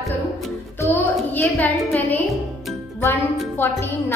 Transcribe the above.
करूँ तो ये बेल्ट मैंने 149